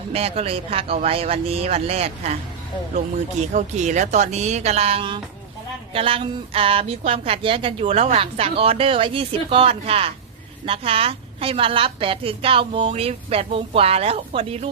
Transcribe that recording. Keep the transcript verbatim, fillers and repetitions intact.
แม่ก็เลยพักเอาไว้วันนี้วันแรกค่ะ ลงมือกี่เข้ากี่แล้วตอนนี้กำลัง กำลังอ่ามีความขัดแย้งกันอยู่ระหว่างสั่งออเดอร์ไว้ ยี่สิบ ก้อนค่ะนะคะ ให้มารับแปดถึงเก้าโมงนี้แปดโมงกว่าแล้วพอดีลูก